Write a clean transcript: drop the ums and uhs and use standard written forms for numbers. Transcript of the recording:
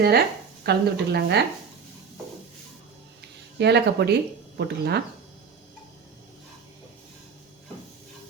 நேரம் கலந்து விட்டுக்கலாங்க. ஏலக்காய் பொடி போட்டுக்கலாம்.